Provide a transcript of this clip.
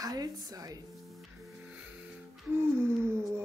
Kalt sein.